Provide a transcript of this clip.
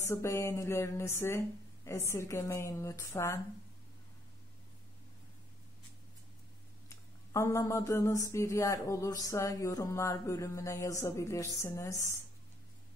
Beğenilerinizi esirgemeyin lütfen. Anlamadığınız bir yer olursa yorumlar bölümüne yazabilirsiniz.